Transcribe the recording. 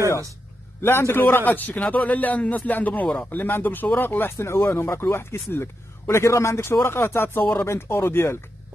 لا عندك الوراق هادشي كنهضروا على الناس اللي عندهم الوراق، اللي ما عندهمش الوراق الله يحسن عوانهم، راه كل واحد كيسلك. ولكن راه ما عندكش الوراق راه تصور 40 اورو ديالك.